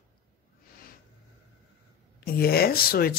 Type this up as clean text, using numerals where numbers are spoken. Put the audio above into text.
Yes, so it's